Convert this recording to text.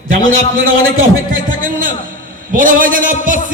যেমন আপনারা অনেকে অপেক্ষায় থাকেন না, বড় ভাইজান আব্বাস।